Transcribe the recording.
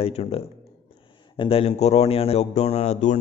ആയിട്ടുണ്ട്. എന്തായാലും കൊറോണയാണ്, ലോക്ക്ഡൗൺ ആണ്, അതുകൊണ്ട്.